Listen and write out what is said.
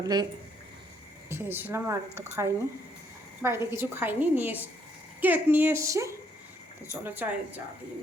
খেয়েছিলাম, আর তো খাইনি, বাইরে কিছু খাইনি, নিয়ে কেক নিয়ে এসছি। তো চলো চা দিয়ে।